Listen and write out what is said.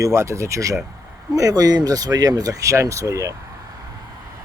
Воювати за чуже. Ми воюємо за своє, ми захищаємо своє.